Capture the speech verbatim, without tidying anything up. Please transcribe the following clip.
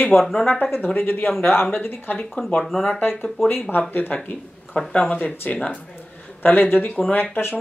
এই বর্ণনাটাকে ধরে যদি আমরা আমরা যদি খানিকক্ষণ বর্ণনাটাকে পড়েই ভাবতে থাকি, ঘরটা আমাদের চেনা, তাহলে যদি কোনো একটা সময়।